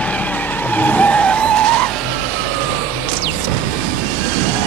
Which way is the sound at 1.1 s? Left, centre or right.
Left.